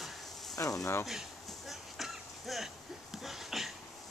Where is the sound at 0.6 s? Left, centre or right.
Left.